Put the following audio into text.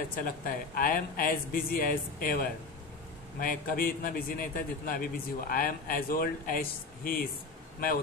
अच्छा लगता है। I am as busy as ever. मैं कभी इतना बिजी नहीं था जितना अभी बिजी हूँ। I am as old as he is. मैं।